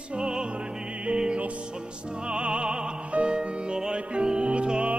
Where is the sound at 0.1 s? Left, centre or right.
Right.